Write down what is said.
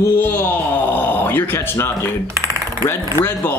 Whoa, you're catching up, dude. Red ball.